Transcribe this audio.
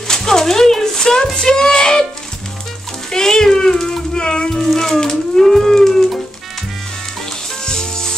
Subset.